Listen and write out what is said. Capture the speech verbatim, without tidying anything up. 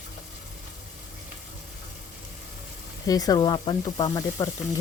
हे सर्व आपण तुपामध्ये परतून घेऊ.